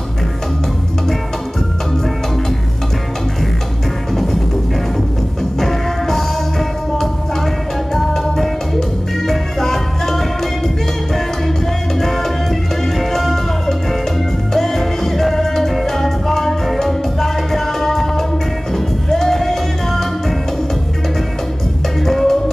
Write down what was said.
Sat down in deep meditation in prison. Then he heard the voice from Zion saying unto